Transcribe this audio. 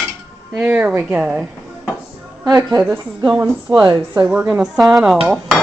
There we go. Okay, this is going slow, so we're going to sign off.